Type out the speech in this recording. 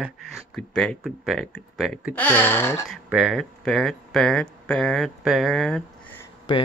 Good bird, good bird, good bird, good bird. Bird, bird, bird, bird, bird.